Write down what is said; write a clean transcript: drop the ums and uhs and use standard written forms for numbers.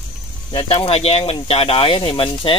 Và trong thời gian mình chờ đợi thì mình sẽ